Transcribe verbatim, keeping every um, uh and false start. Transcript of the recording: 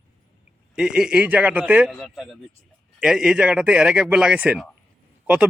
এই- এই- এই জায়গাটাতে হাজার টাকা বেচছিলাম। এই- এই জায়গাটাতে এর আগে একবার লাগাইছেন? কত?